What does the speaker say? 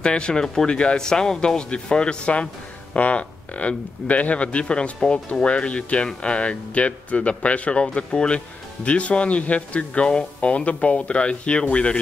Tensioner pulley, guys, some of those differ, some they have a different spot where you can get the pressure of the pulley. This one you have to go on the bolt right here with a